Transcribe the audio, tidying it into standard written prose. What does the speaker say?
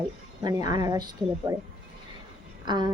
মানে আনারস খেলে পরে।